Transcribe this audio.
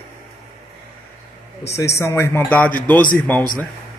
Vocês são uma irmandade de 12 irmãos, né?